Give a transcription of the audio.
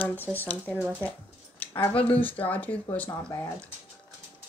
Onto something with it. I have a loose jaw tooth, but it's not bad.